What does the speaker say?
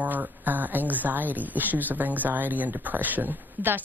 Anxiety, issues of anxiety and depression. Thus,